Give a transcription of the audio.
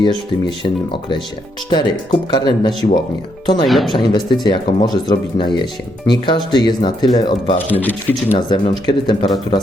W tym jesiennym okresie. 4. Kup karnet na siłownię. To najlepsza inwestycja, jaką możesz zrobić na jesień. Nie każdy jest na tyle odważny, by ćwiczyć na zewnątrz, kiedy temperatura